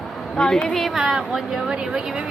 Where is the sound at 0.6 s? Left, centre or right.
Centre.